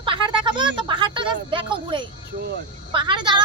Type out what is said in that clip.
পাহাড় দেখাবো, তো পাহাড়টা জাস্ট দেখো ঘুরে। পাহাড়ে যারা।